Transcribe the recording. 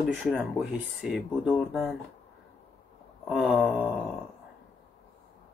Düşürəm bu hissi, bu doğrudan.